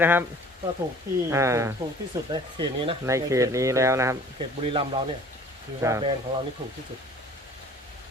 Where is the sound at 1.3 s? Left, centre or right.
Centre.